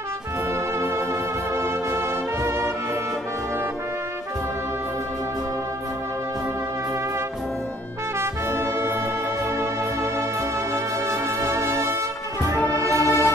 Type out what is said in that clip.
(no speech)